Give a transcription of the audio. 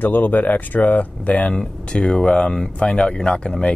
A little bit extra than to find out you're not going to make.